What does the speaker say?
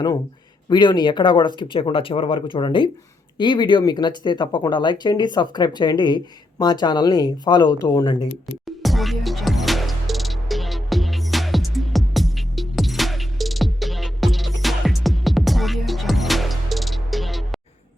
వీడియోని ఎక్కడా కూడా స్కిప్ చేయకుండా చివరి వరకు చూడండి. ఈ వీడియో మీకు నచ్చితే తప్పకుండా లైక్ చేయండి, సబ్స్క్రైబ్ చేయండి, మా ఛానల్ని ఫాలో అవుతూ ఉండండి. Audio Jungle. Audio Jungle.